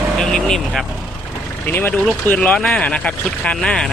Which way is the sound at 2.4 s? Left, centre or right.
Left.